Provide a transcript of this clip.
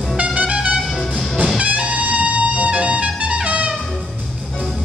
(no speech)